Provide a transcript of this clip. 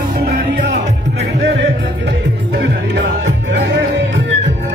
चुनरिया रंग दे रे, रंग दे चुनरिया रंग दे।